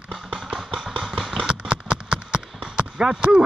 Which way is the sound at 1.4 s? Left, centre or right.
Right.